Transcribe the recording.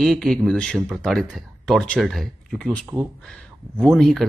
एक एक म्यूजिशियन प्रताड़ित है, टॉर्चर्ड है, क्योंकि उसको वो नहीं कर।